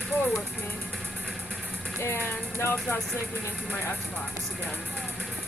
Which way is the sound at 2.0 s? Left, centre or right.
Left.